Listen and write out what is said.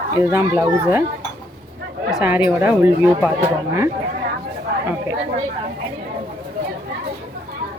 இதுதான் ப்ளவுஸு. சாரியோட உள் வியூ பார்த்துக்கோங்க. ஓகே.